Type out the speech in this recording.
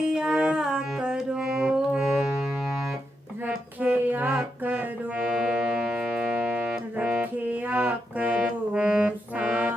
करो, रखिया करो, रखिया करो।